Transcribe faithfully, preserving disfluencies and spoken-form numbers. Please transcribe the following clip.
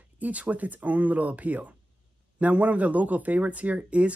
each with its own little appeal. Now, one of the local favorites here is